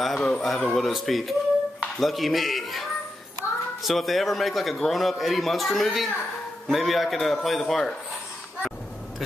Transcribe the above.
I have a widow's peak. Lucky me. So if they ever make like a grown-up Eddie Munster movie, maybe I could play the part.